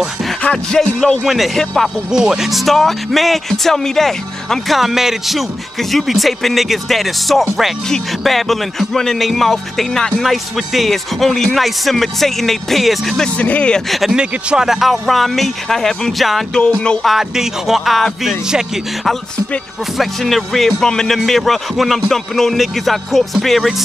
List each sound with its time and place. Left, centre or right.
0.4 s music: centre
0.7 s speech: centre
2.0 s speech: centre
10.2 s speech: centre
13.4 s speech: left
13.8 s speech: centre
14.1 s speech: centre
16.7 s speech: centre
17.0 s speech: centre
20.0 s speech: centre